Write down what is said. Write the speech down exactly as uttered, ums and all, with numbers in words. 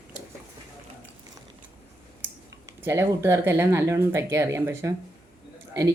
ചില കൂട്ടുകാർക്കെല്ലാം നല്ലോണം തയ്ക്കാൻ അറിയാം, പക്ഷെ എനിക്ക്.